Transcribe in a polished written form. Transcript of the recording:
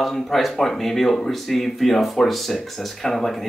price point, maybe it'll receive, you know, 4 to 6. That's kind of like an